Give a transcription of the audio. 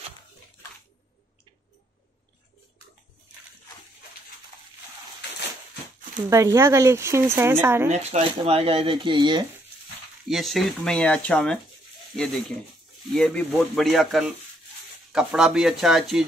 बढ़िया कलेक्शंस है सारे। नेक्स्ट आइटम आएगा, ये देखिए, ये सिल्क में है, अच्छा में। ये देखिए, ये भी बहुत बढ़िया कपड़ा भी अच्छा है, चीज।